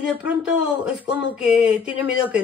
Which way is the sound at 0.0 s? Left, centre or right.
Centre.